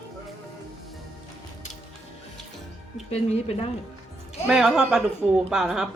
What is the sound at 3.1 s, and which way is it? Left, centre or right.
Speech, left.